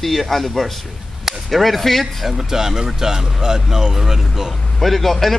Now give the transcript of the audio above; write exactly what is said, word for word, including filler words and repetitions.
Year anniversary. You ready for it? Every time, every time. Right now, we're ready to go. Ready to go. Any